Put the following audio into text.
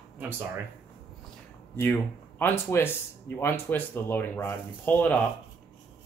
I'm sorry. You untwist the loading rod, you pull it up.